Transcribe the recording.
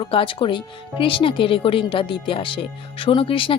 কাজ করেই কৃষ্ণাকে রেকর্ডিংটা দিতে আসে। সোনু কৃষ্ণা।